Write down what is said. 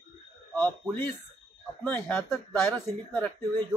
Police अपना यहाँ तक दायरा सीमित न रखते हुए जो।